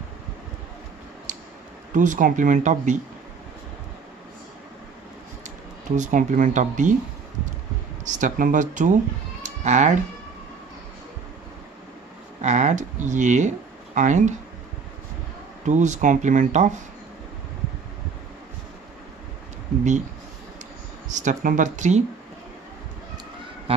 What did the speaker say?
2's complement of B. 2's complement of B. Step number 2, add A and 2's complement of B. Step number 3,